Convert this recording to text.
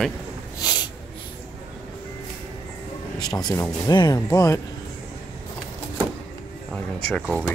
Right. There's nothing over there, but I'm gonna check over